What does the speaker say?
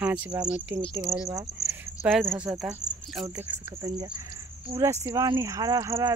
खाँच बा, मिट्टी मिट्टी भइल बा, पैर धसता। और देख सकतन जा पूरा सिवान ही हरा हरा।